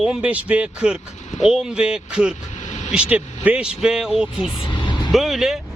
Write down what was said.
15W40, 10W40, işte 5W30 böyle.